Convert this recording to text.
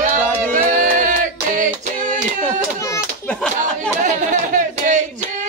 Happy birthday to you. Happy birthday to